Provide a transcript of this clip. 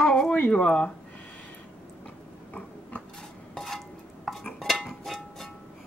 多いわ。